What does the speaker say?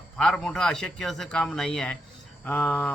फार मोठं अशक्य असं काम नाही आहे.